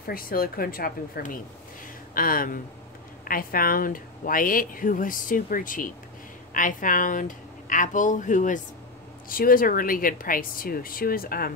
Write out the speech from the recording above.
For silicone shopping for me. I found Wyatt, who was super cheap. I found Apple, she was a really good price too. She was